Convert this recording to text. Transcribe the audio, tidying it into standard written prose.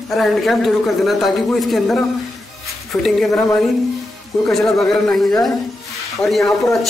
और hand cap जरूर कर देना ताकि कोई इसके अंदर फिटिंग के अंदर हमारी कोई कचरा वगैरह नहीं जाए। और यहाँ पर।